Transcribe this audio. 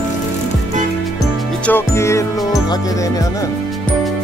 이쪽 길로 가게 되면은.